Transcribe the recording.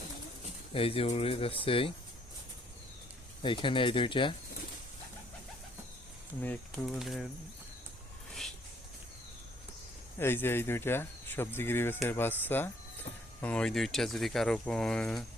এই যে উড়ে যাচ্ছে এইখানে এই দুইটা, আমি একটু এই যে এই দুইটা সবজি গিরিবাজের বাচ্চা, এবং ওই দুইটা যদি কারো।